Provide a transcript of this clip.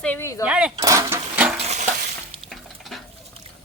စေပြီဆို ရတယ်။